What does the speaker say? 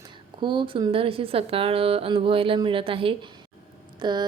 खूप सुंदर अशी सकाळ अनुभवायला मिळत आहे. तर.